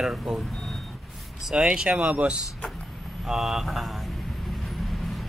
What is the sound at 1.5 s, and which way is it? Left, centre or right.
Speech, centre.